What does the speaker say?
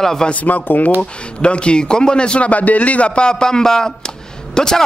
Avancement Congo. Donc kombo na eso na badelire pa pamba totiaka.